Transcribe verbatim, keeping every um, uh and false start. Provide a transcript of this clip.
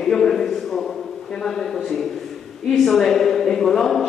Io preferisco chiamarle così, isole ecologiche.